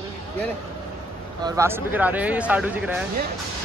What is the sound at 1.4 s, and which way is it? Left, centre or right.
Speech, centre.